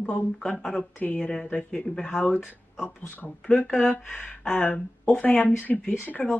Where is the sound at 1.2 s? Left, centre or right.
Centre.